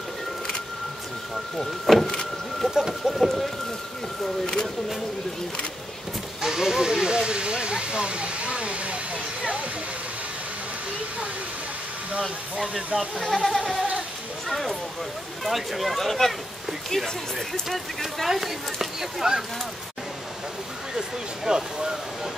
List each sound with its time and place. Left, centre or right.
1.3 s speech: centre
2.6 s speech: right
3.2 s speech: centre
6.4 s speech: centre; by 9.2 s right
12.5 s speech: centre
13.2 s speech: centre
17.6 s speech: centre
21.5 s speech: right